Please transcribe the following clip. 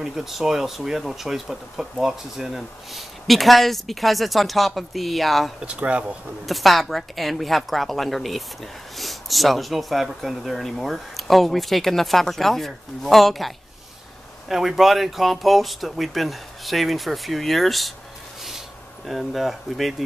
Any good soil, so we had no choice but to put boxes in, and because it's on top of the it's gravel, the fabric, and we have gravel underneath. Yeah. So no, there's no fabric under there anymore. Oh, we've taken the fabric off? Here. Oh, okay. And we brought in compost that we'd been saving for a few years, and we made these.